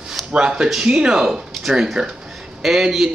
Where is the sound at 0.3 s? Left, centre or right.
Right.